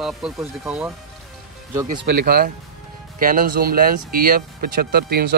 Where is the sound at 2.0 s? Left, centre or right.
Right.